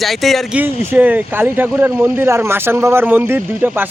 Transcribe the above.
যাইতেই আর কি সে কালী ঠাকুরের মন্দির আর মাসান বাবার মন্দির দুইটা।